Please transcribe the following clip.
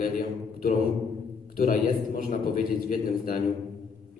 Ewangelię, która jest, można powiedzieć w jednym zdaniu,